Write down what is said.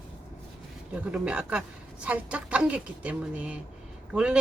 자, 그러면 아까 살짝 당겼기 때문에 원래.